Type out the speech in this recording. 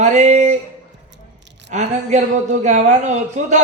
મારે આનંદ ગરબો તો ગાવાનો શું.